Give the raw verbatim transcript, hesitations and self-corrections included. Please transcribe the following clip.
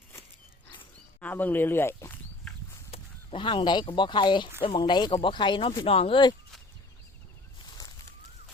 หาเบิ่งเรื่อยๆไปห้างใดก็บ่ใครไปหม่องใดก็บ่ใครเนาะพี่น้องเอ้ย